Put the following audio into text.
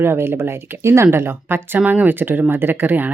Available ആയിരിക്കും. ഇന്നുണ്ടല്ലോ പച്ചമാങ്ങ വെച്ചിട്ടൊരു മധുരക്കറിയാണ്.